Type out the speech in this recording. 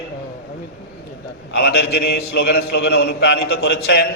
আমাদের যিনি স্লোগানে স্লোগানে অনুপ্রাণিত করেছেন।